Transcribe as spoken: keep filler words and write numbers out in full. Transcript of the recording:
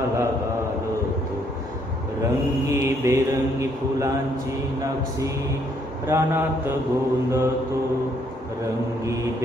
घालतो. रंगी बेरंगी फुलांची नक्षी रानात गोंदतो. रंगी.